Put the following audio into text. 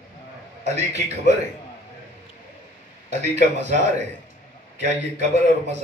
अली की कब्र है, अली का मज़ार है। क्या ये कब्र और मज़ार?